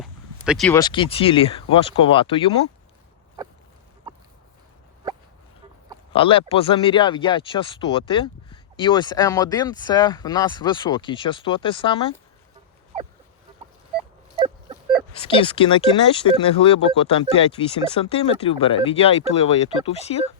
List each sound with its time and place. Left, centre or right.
0.0 s speech: centre
6.1 s speech: centre
15.3 s speech: centre